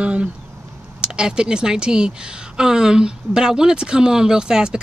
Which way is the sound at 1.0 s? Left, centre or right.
Centre.